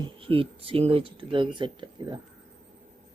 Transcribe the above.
Heat sink വെച്ചിട്ട് ഇതൊക്കെ സെറ്റാക്കിയതാണ്.